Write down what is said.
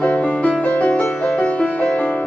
(no speech)